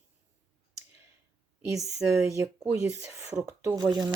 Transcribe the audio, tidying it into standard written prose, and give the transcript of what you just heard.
Із якоюсь фруктовою.